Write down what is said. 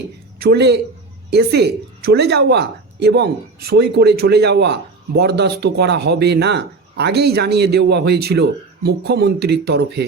চলে এসে চলে যাওয়া এবং সই করে চলে যাওয়া বরদাস্ত করা হবে না, আগেই জানিয়ে দেওয়া হয়েছিল মুখ্যমন্ত্রীর তরফে।